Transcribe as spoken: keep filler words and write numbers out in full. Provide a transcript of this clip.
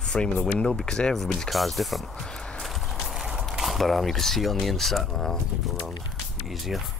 Frame of the window, because everybody's car is different. But um, you can see on the inside. Well, let me go around, easier.